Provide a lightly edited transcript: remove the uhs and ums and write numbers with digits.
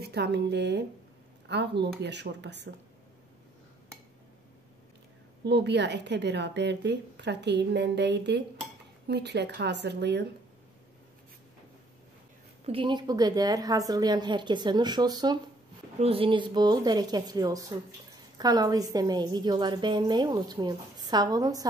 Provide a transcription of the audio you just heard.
Vitaminli ağ lobya şorbası. Lobya ətə bərabərdir, protein mənbəyidir. Mütləq hazırlayın. Bugünlük bu qədər. Hazırlayan hər kəsə nuş olsun. Ruziniz bol, bərəkətli olsun. Kanalı izləməyi, videoları bəyənməyi unutmayın. Sağ olun.